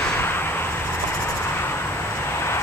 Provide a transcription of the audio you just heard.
(no speech)